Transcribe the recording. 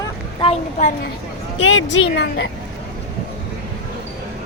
தான் இங்கே பாருங்கள், கேஜி நாங்கள்.